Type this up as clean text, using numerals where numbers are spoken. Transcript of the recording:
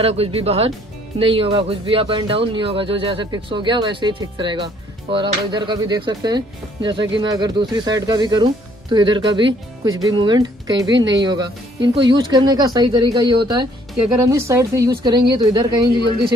कुछ भी बाहर नहीं होगा, कुछ भी up and down नहीं होगा, जो जैसे फिक्स हो गया वैसे ही फिक्स रहेगा। और आप इधर का भी देख सकते हैं, जैसा कि मैं अगर दूसरी साइड का भी करूं तो इधर का भी कुछ भी मूवमेंट कहीं भी नहीं होगा। इनको यूज करने का सही तरीका ये होता है कि अगर हम इस साइड से यूज करेंगे तो इधर का हिंज जल्दी से।